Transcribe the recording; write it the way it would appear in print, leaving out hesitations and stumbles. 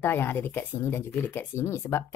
Yang ada dekat sini dan juga dekat sini sebab.